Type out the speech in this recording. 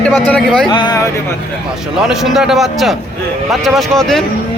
এটা বাচ্চা নাকি ভাই? মাশাআল্লাহ, অনেক সুন্দর একটা বাচ্চা। বাচ্চা বয়স কতদিন?